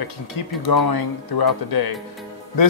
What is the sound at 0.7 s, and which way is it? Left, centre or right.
Speech, left.